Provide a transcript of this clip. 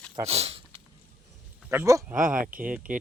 কাটো। কাটবো? হ্যাঁ হ্যাঁ, খেয়ে।